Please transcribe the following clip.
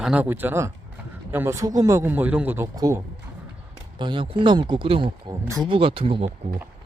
안 하고 있잖아. 그냥 막 소금하고 뭐 이런 거 넣고 막 그냥 콩나물국 끓여 먹고 두부 같은 거 먹고.